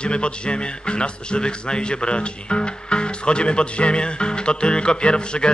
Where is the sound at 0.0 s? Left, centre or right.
Left.